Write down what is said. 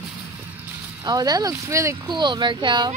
Oh, that looks really cool, Markel.